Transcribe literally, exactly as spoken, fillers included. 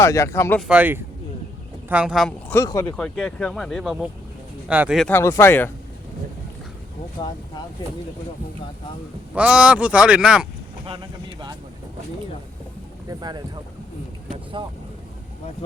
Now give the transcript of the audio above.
อยากทำรถไฟ ทางทำคือคนที่คอยแก้เครื่องมาเด้บามุก อ่าแต่เฮ็ดทางรถไฟเหรอ โครงการทางเส้นนี้เลยก็โครงการทาง ว้าผู้สาวเล่นน้ำ บ้านนั้นก็มีบ้านหมด นี้นะ ได้มาเลยครับ อืมมันซอก